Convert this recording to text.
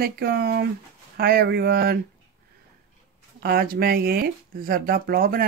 Hi everyone, आज मैं ये जर्दा पुलाव बनाने।